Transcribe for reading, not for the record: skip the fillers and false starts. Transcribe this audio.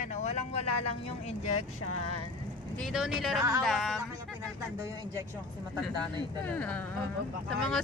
Ano, walang-wala lang yung injection. Hindi daw nila ramdam. Naaawa sila kaya pinalitan daw yung injection kasi matanda na yung dalawa. Sa mga